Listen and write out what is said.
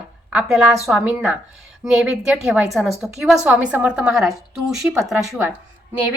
आपल्याला स्वामींना नैवेद्य ठेवायचा नसतो किंवा स्वामी समर्थ महाराज तुळशी पत्राशिवाय नैवेद्य.